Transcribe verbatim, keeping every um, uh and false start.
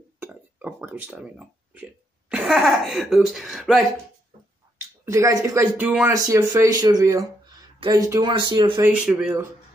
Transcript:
Guys, oh fuck, I'm starving now. Shit. Oops. Right. So guys, if you guys do want to see a face reveal, guys do want to see a face reveal.